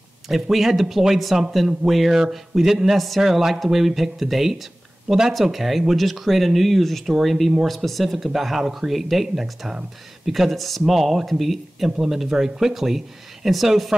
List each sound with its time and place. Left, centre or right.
0.3 s speech: centre
5.4 s speech: centre
12.0 s speech: centre